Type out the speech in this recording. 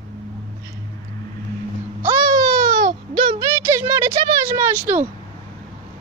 Oh, do mbytesh more, ça po është më ashtu?